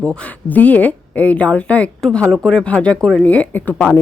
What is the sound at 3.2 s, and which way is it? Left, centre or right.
Speech, left.